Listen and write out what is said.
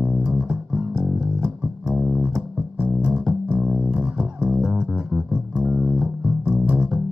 (no speech)